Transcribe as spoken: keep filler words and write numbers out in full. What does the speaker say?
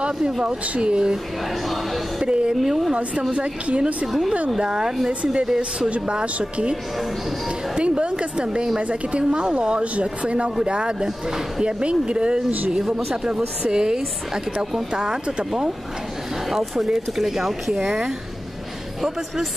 Shopping Vautier Premium. Nós estamos aqui no segundo andar, nesse endereço de baixo aqui. Tem bancas também, mas aqui tem uma loja que foi inaugurada e é bem grande. Eu vou mostrar pra vocês. Aqui tá o contato, tá bom? Ó o folheto, que legal que é. Roupas pro